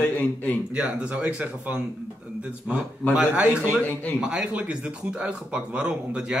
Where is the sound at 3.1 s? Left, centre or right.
Centre.